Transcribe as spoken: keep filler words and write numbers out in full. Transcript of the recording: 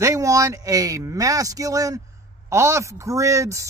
They want a masculine, off-grid.